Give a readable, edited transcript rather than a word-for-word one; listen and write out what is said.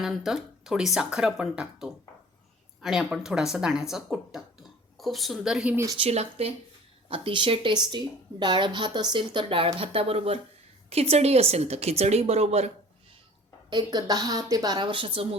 नंतर थोडी साखर आपण टाकतो आणि आपण थोडासा दाण्याचा कूट टाकतो. खूप सुंदर ही मिरची लागते, अतिशय टेस्टी. डाळ भात असेल तर डाळ भाताबरोबर, खिचडी असेल तर खिचडीबरोबर. एक 10 ते 12 वर्षाचं मूल.